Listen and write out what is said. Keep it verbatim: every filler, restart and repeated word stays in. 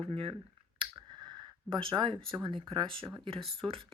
Бажаю всього найкращого і ресурсу.